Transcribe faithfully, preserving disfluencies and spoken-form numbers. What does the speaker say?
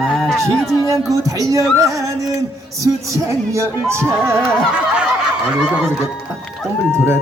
쉬지 않고 달려가는 수창열차. 아, 이렇게 하고서 이렇게 딱 덤블링 돌아야.